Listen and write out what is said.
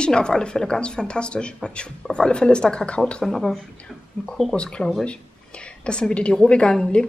Auf alle Fälle ganz fantastisch. Auf alle Fälle ist da Kakao drin, aber ein Kokos, glaube ich. Das sind wieder die rohveganen.